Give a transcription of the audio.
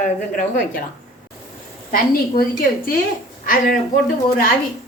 இதுங்கிறவங்க வைக்கலாம். தண்ணி கொதிக்க வச்சு அதில் போட்டு ஒரு ஆவி.